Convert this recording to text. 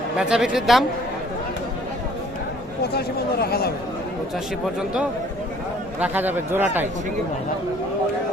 বেচা বিক্রির দাম? 85 পর্যন্ত রাখা যাবে। 85 পর্যন্ত রাখা যাবে জোড়াটাই।